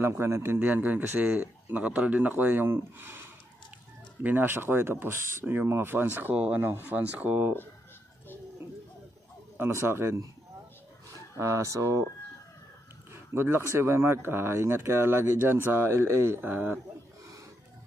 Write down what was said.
Alam ko, naintindihan ko yun kasi nakatry din ako eh, yung binasa ko eh, tapos yung mga fans ko, ano sa akin. So good luck sa'yo, Bay Mark. Ingat ka lagi dyan sa LA at.